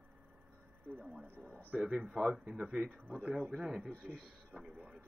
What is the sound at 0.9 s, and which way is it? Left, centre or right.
Speech, right.